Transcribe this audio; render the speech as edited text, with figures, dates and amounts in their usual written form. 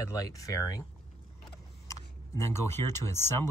Headlight fairing. And then go here to assembly.